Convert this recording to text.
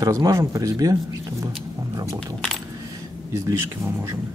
Размажем по резьбе, чтобы он работал. Излишки мы можем.